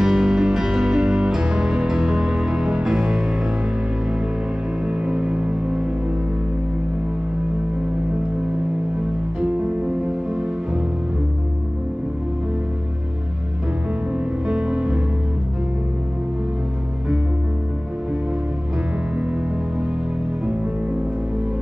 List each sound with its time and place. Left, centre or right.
0.0 s music: centre
4.8 s music: centre
9.4 s music: centre
14.5 s music: centre